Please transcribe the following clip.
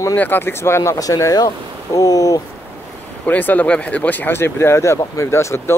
من النقاط اللي كنت باغي نناقش انايا، والإنسان اللي بغى شي حاجة يبداها دابا، ما يبداهاش غدا.